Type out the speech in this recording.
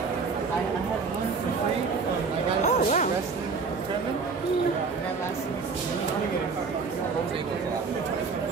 I had one for free. I got it Oh, wow. Wrestling tournament. And that lasted.